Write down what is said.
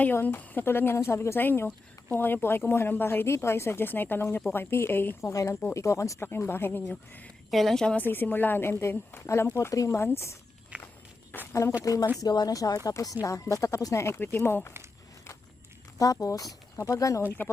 Ngayon, katulad nga ng sabi ko sa inyo, kung kayo po ay kumuha ng bahay dito, I suggest na itanong nyo po kay PA kung kailan po i-construct yung bahay ninyo. Kailan siya masisimulan, and then, alam ko 3 months. Alam ko 3 months gawa na siya or tapos na. Basta tapos na yung equity mo. Tapos, kapag ganun, kapag